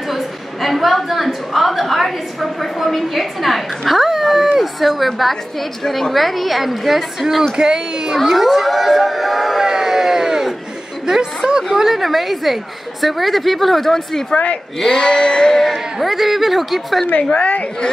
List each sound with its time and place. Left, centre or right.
0.1 s a sound: centre
4.6 s a woman's voice: centre
7.5 s speech: centre
8.2 s speech: centre
9.7 s a sound: centre
11.1 s a woman's voice: centre
14.3 s a sound: left
15.7 s a woman's voice: centre
17.2 s a woman's voice: left